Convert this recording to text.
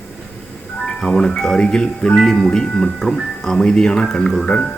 அவனுக்கு அருகில் வெள்ளி முடி மற்றும் அமைதியான கண்களுடன்.